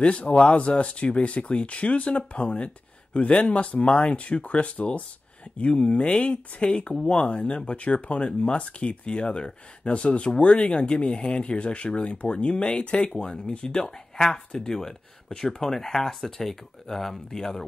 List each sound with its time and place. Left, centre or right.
0.4 s speech: left; by 17.6 s centre